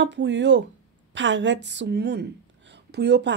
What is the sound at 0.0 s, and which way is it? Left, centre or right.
A woman's voice, right.